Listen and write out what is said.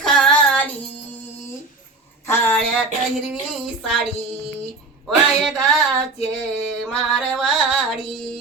खाली थाळ्यात हिरवी साडी, वायगाचे मारवाडी.